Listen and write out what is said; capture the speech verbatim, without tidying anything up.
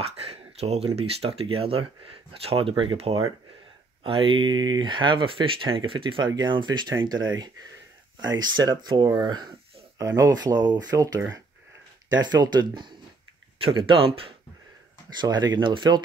It's all gonna be stuck together. It's hard to break apart. I have a fish tank, a fifty-five gallon fish tank that I, I set up for an overflow filter. That filter took a dump, so I had to get another filter.